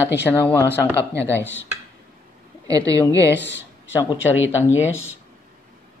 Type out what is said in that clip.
Natin siya ng mga sangkap niya, guys. Ito yung yeast, isang kutsaritang yeast.